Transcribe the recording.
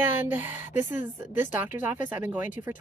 And this is this doctor's office I've been going to for